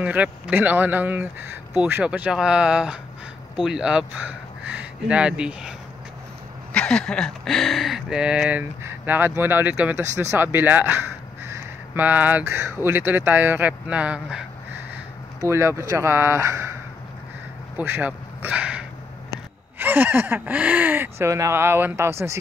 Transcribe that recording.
Rep din ako ng push up at saka pull up. Daddy. Then, lakad muna ulit kami, tapos dun sa kabila, mag ulit-ulit tayo rep ng pull up at saka push up. So, naka 1,006.